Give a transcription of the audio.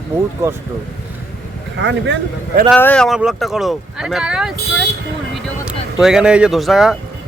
বহুত কষ্ট। খানবেন। এ না, এই আমার ব্লগটা করো। তো এখানে এই যে ধোসা।